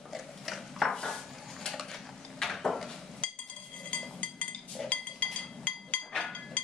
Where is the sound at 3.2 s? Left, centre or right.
Left.